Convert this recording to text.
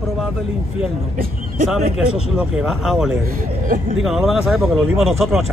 Probado el infierno, saben que eso es lo que va a oler. Digo, no lo van a saber porque lo olimos nosotros.